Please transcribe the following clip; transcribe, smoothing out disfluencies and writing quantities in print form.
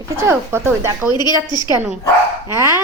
দেখেছো কত, দেখো ওইদিকে যাচ্ছিস কেন? হ্যাঁ।